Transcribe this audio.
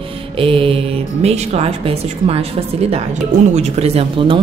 mesclar as peças com mais facilidade. O nude, por exemplo, não